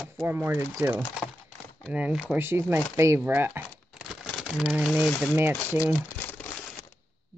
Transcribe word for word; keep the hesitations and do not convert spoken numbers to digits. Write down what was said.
Four more to do. And then, of course, she's my favorite. And then I made the matching.